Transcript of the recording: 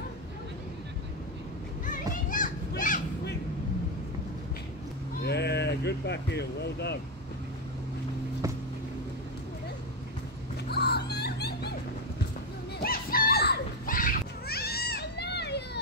Yeah, good back heel. Well done.